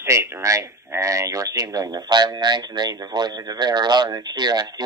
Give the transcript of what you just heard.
State, right? Your signal in 5 9 today, the voice is very loud and clear. I still.